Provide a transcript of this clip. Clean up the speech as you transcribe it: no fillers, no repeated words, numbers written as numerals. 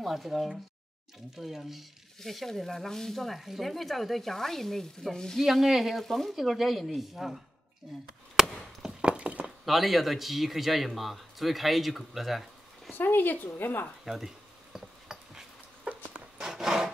嘛，这个动作样。这个晓得了，啷装啊？还没找到加盐的。一样哎，还要装几个加盐的。啊。嗯。那里要到几口加盐嘛？做一开就够了噻。三你去做个嘛。要得。